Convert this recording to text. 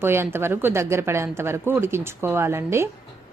పోయేంత వరకు, దగ్గర పడేంత వరకు ఉడికించుకోవాలండి.